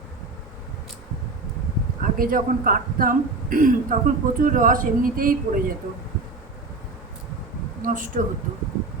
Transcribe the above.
আগে যখন কাটতাম তখন প্রচুর রস এমনিতেই পড়ে যেত, নষ্ট হতো।